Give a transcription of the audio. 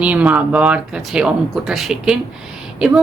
মা বাবার কাছে অঙ্কটা শেখেন এবং।